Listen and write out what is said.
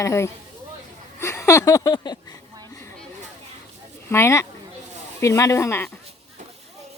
เฮ้ย ไหมนะ ปิ่นมาดูทางหน้า.